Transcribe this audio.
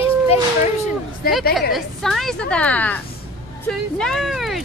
It's big versions. They're bigger. Look at the size of that. Nerds.